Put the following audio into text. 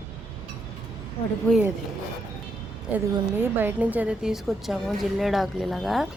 పడిపోయేది. ఇదిగోండి బయట నుంచి అయితే తీసుకొచ్చాము జిల్లేడాకులు ఇలాగా.